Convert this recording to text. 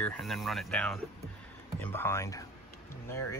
And then run it down in behind. And there